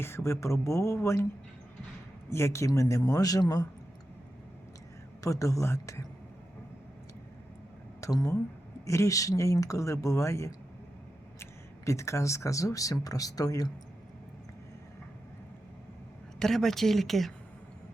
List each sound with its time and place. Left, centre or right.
0.0 s speech: left
2.3 s speech: left
5.2 s speech: left
8.0 s speech: left
11.9 s speech: left
16.4 s speech: centre